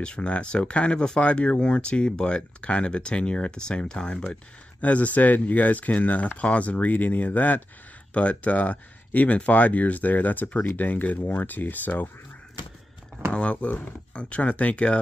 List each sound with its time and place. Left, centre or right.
0.0 s speech: left
4.8 s speech: left
8.1 s speech: left
13.3 s speech: left